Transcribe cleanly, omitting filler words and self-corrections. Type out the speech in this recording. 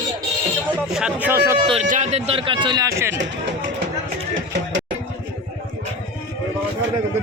770। যাদের দরকার চলে আসেন।